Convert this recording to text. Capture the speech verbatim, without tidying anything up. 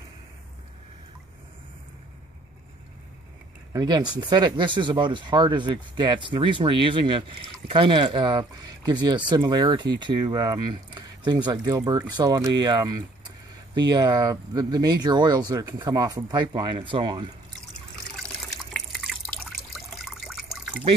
And again, synthetic, this is about as hard as it gets. And the reason we're using it, it kind of uh, gives you a similarity to um, things like Gilbert and so on, the, um, the, uh, the, the major oils that can come off of a pipeline and so on.